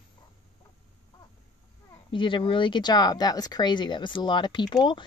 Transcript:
You did a really good job. That was crazy. That was a lot of people.